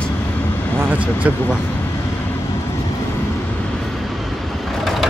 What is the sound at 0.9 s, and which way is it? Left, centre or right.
Speech, centre.